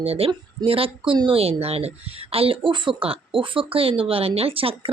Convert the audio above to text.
നിറക്കുന്നു എന്നാണ്. അൽ ഉഫുഖ, ഉഫുഖ് എന്ന് പറഞ്ഞാൽ ചക്രം.